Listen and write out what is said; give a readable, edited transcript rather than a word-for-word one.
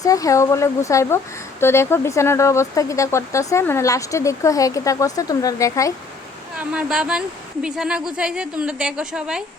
হ্যাঁ বলে গুছাইবো। তো দেখো বিছানাটার অবস্থা কিতা করতেছে, মানে লাস্টে দেখো হ্যাঁ কিতা করছে, তোমরা দেখাই। আমার বাবান বিছানা গুছাইছে, তোমরা দেখো সবাই।